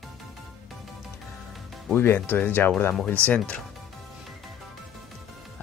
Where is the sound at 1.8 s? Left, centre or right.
Centre.